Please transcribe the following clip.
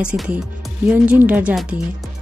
ऐसी थी। योनजिन डर जाती है।